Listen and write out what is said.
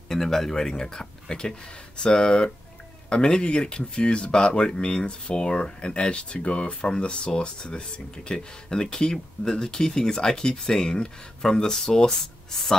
In evaluating a cut. Okay, so many of you get confused about what it means for an edge to go from the source to the sink. Okay, and the key thing is I keep saying from the source side.